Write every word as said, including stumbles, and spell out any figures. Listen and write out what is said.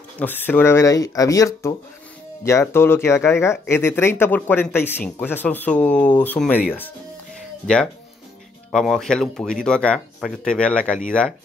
No sé si se logra ver ahí, abierto, ya todo lo que da acá es de treinta por cuarenta y cinco. Esas son su, sus medidas, ¿ya? Vamos a ojearlo un poquitito acá para que ustedes vean la calidad.